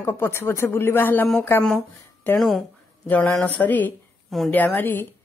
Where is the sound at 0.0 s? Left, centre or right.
Left.